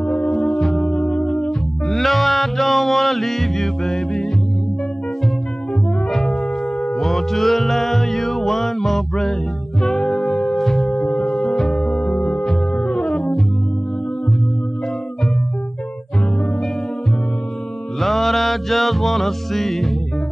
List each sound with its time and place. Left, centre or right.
0.0 s music: left
0.3 s music: centre
0.8 s music: centre
1.9 s music: centre
6.0 s music: centre
11.0 s music: centre
11.2 s music: centre
11.8 s music: centre
18.0 s music: centre